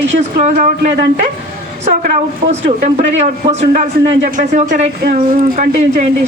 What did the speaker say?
Issues close అవ్వట్లేదంటే so అక్కడ out post, temporary out post ఉండాల్సిందే అని చెప్పేసి okay right continue చేయండి.